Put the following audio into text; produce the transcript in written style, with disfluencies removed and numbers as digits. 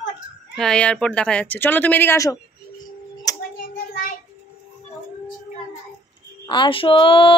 হ্যাঁ, এয়ারপোর্ট দেখা যাচ্ছে। চলো তুমি এদিকে আসো, আসো।